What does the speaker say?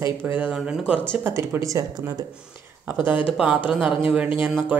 ആയിപ്പോയത്. അതുകൊണ്ടാണ് കുറച്ച് പത്തിരിപ്പൊടി ചേർക്കുന്നത്. അപ്പോൾ അതായത് പാത്രം നിറഞ്ഞു വേണ്ടി ഞാൻ.